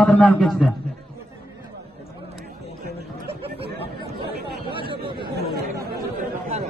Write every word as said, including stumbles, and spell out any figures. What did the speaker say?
Müəllim keçdi.